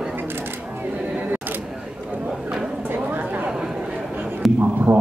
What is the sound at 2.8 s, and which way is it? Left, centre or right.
Chatter, right.